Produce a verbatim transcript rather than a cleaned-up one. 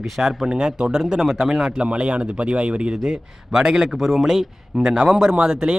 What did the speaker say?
Share பண்ணுங்கள். தொடர்ந்து நம்ம தமிழ்நாட்டில் மழையானது பதிவாகி வருகிறது. வடகிழக்கு பருவமழை இந்த நவம்பர் மாதத்திலேயே.